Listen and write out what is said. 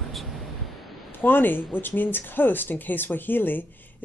Pwani, which means coast in Kiswahili,